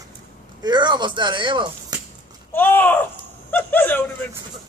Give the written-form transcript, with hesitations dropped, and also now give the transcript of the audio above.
You're almost out of ammo. Oh! That would have been.